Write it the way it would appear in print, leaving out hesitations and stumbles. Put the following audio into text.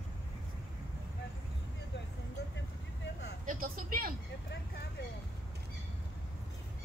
Vai, vamos subir, Eduardo, senão não dá tempo de ver lá. Eu tô subindo. É pra cá, meu amor.